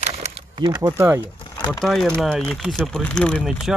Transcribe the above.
Їм хватає. Хватає на якийсь определений час.